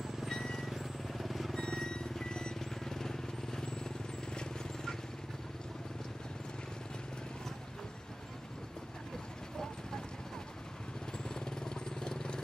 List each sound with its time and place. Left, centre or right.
0.7 s vehicle: centre
1.5 s vehicle: left
2.6 s vehicle: centre
11.2 s vehicle: left